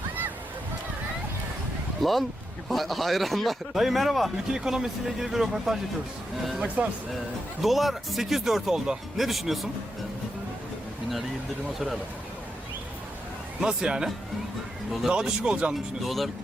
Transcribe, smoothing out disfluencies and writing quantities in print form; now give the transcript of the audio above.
Lan hayranlar. Dayı merhaba. Ülke ekonomisiyle ilgili bir röportaj yapıyoruz. Katılmak ister misin? Dolar 8.4 oldu. Ne düşünüyorsun? Binali Yıldırım'a soralım. Nasıl yani? Dolar, Daha düşük olacağını düşünüyorsun. Dolar.